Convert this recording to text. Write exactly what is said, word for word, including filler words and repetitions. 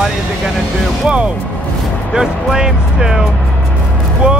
What is it gonna do? Whoa! There's flames too. Whoa!